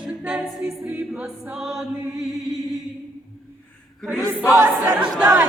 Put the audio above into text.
Теслі срібла сани. Христос ся рождає!